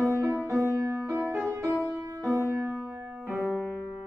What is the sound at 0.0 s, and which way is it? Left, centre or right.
Music, right.